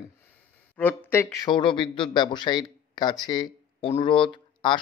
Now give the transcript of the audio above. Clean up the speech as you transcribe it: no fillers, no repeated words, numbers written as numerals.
প্রত্যেক সৌরবিদ্যুৎ ব্যবসায়ীর কাছে অনুরোধ।